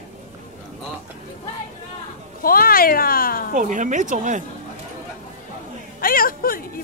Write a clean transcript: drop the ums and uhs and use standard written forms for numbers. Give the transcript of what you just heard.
快啦！哦，你还没种哎！哎呦！